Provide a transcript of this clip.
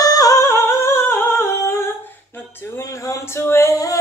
Not doing harm to